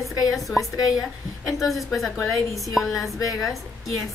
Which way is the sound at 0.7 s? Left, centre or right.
Left.